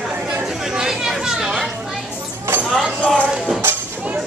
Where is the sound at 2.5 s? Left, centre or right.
Right.